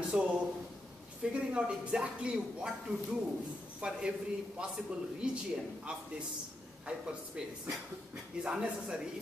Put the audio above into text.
So figuring out exactly what to do for every possible region of this hyperspace is unnecessary.